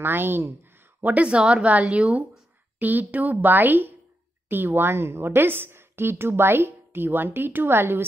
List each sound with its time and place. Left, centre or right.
0.0 s speech: right
1.1 s a woman's voice: centre; by 8.0 s right